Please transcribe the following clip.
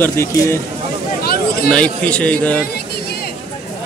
देखिए knife fish है इधर।